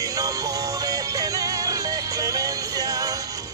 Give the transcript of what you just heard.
No pude tenerle clemencia.